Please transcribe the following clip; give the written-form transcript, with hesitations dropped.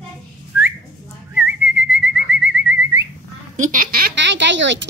I got your